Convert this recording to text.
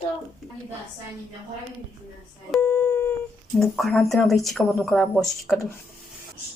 Bu karantinada hiç yıkamadım, o kadar bulaşık yıkadım.